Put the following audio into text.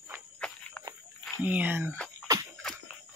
Ayan.